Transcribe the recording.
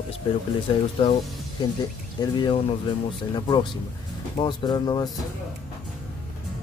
Espero que les haya gustado, gente, el video. Nos vemos en la próxima. Vamos a esperar nomás.